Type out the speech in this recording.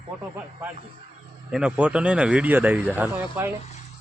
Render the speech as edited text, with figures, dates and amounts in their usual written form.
Photo પાડજે. એનો photo નહીં ને, વિડીયો જ આવી જાય. હાલ. ફોટો એક પાડે.